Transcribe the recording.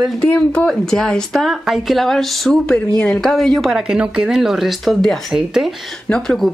El tiempo, ya está. Hay que lavar súper bien el cabello para que no queden los restos de aceite. No os preocupéis.